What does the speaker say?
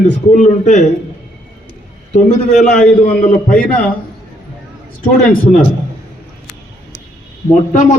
స్కూళ్ళు ఉంటే 9500 పైన స్టూడెంట్స్ ఉన్నారు. మొట్టమొదటి.